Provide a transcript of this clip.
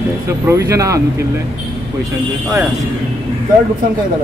So provision आहा न्हू केल्लें पयशांचें? हय, चड लुकसाण खंय जालां?